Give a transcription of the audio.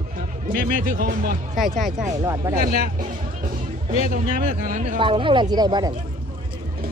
ครับ แม่ถือของมันบ่ ใช่ ใช่ ใช่ รอดบ่ได้ นั่นแหละ แม่ต้องย้ายไปทางนั้นนะครับ ฟังทางนั้นสิได้บ่นั่น